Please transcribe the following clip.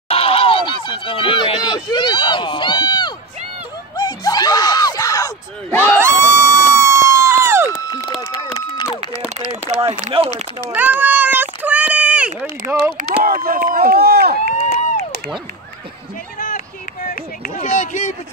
This one's going in, Randy. Shoot it! Shoot! Shoot! He's like, I ain't shooting this damn thing until I know it's going in. Noah, that's 20! There you go. Gorgeous, Noah! 20. Shake it off, keeper. Shake it off. You can't keep it.